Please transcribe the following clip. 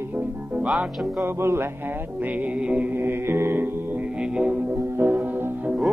Bárcsak abban lehetnék.